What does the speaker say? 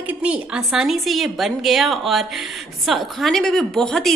कितनी आसानी से ये बन गया और खाने में भी बहुत ही।